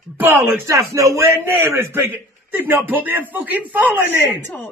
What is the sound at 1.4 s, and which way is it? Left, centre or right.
A man's voice, right.